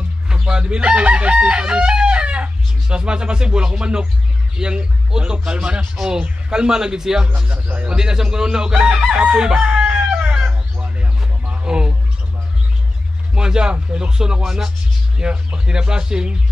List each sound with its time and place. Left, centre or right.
0.3 s speech: right
7.3 s speech: right
7.9 s speech: centre
9.8 s chicken: right
11.6 s bird: right
13.3 s speech: right